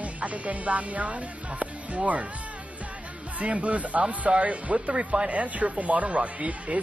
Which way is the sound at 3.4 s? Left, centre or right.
Right.